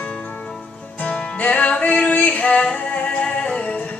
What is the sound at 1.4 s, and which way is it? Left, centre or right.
Music, left.